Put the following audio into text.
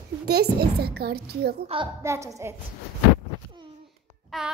This is a cartwheel. Oh, that was it.